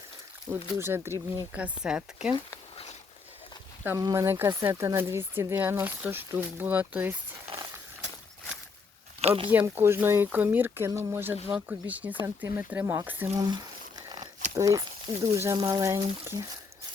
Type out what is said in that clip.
У дуже дрібні касетки. Там у мене касета на 290 штук була, то есть об'єм кожної комірки, ну, може, 2 кубічні сантиметри максимум. Тобто дуже маленькі.